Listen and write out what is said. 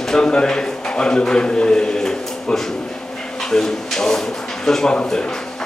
Care are nevoie de pășune, să-și facă fermă.